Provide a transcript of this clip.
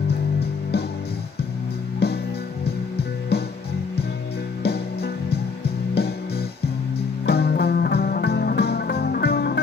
(no speech)